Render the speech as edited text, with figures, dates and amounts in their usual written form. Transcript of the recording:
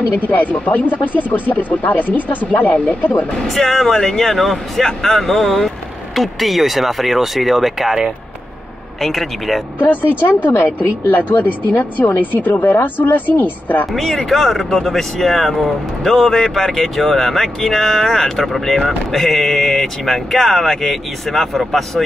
XXIII, poi usa qualsiasi corsia per svoltare a sinistra su Viale L, Cadorna. Siamo a Legnano, siamo. Tutti io i semafori rossi li devo beccare. È incredibile. Tra 600 metri, la tua destinazione si troverà sulla sinistra. Mi ricordo dove siamo. Dove parcheggio la macchina? Altro problema. E ci mancava che il semaforo passo.